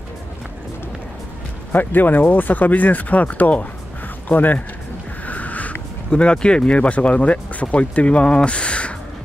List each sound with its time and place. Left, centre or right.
1.7 s speech: left
5.2 s a sound: left
6.0 s speech: centre